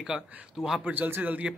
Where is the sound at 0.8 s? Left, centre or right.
Right.